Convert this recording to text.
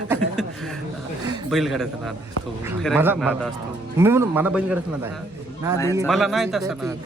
बैलगाड्याचा नाद असतो, फिरायचा नाद असतो. मी म्हणून मला बैलगाड्याचा नाद आहे. मला नाही तसा नाद.